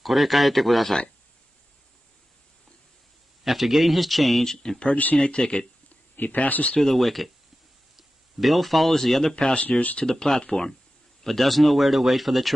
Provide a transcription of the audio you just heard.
これ替えてください。 After getting his change and purchasing a ticket, he passes through the wicket. Bill follows the other passengers to the platform, but doesn't know where to wait for the train.